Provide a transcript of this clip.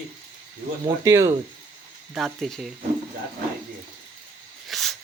मोठे होत दात त्याचे. जात नाही ते.